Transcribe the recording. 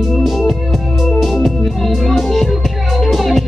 How much you got, what.